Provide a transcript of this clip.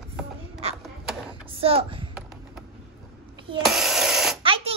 Out. So here, I think.